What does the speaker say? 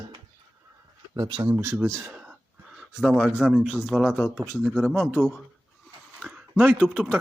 Lepsza nie musi być. Zdała egzamin przez 2 lata od poprzedniego remontu. No i tup, tup tak.